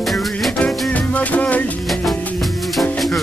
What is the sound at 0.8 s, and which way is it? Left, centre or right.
Music, centre.